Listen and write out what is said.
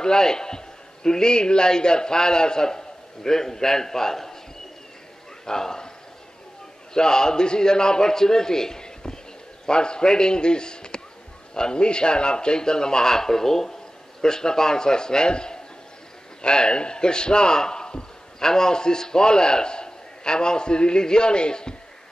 Like to live like their fathers or grandfathers. So this is an opportunity for spreading this mission of Chaitanya Mahaprabhu, Krishna consciousness, and Krishna amongst the scholars, amongst the religionists.